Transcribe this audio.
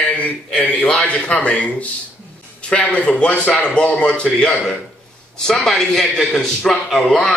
And Elijah Cummings traveling from one side of Baltimore to the other, somebody had to construct a line.